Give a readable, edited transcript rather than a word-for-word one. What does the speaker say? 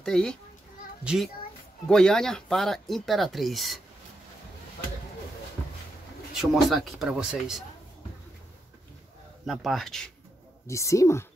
De Goiânia para Imperatriz. Deixa eu mostrar aqui para vocês na parte de cima.